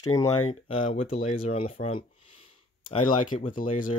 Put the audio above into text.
Streamlight with the laser on the front. I like it with the laser.